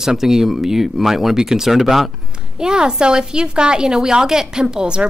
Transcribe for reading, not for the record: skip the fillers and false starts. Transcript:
Something you might want to be concerned about? Yeah, so if you've got, you know, we all get pimples or